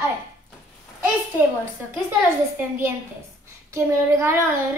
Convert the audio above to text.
A ver, este bolso, que es de los descendientes, que me lo regaló los